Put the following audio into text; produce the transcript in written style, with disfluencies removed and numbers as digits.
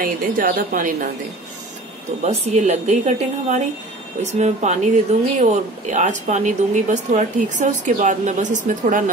ही दें, ज़्यादा पानी ना दें। तो बस ये लग गई कटिंग हमारी। तो इसमें मैं पानी दे दूंगी और आज पानी दूंगी बस थोड़ा ठीक से। उसके बाद मैं बस इसमें थोड़ा।